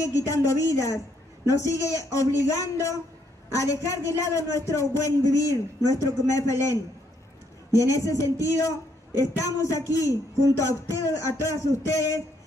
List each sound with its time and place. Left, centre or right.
0.0 s a man's voice: left